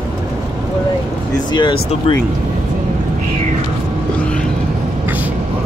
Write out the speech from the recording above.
This yours to bring.